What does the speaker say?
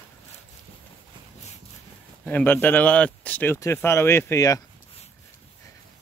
Remember, Dinna let it still too far away for you.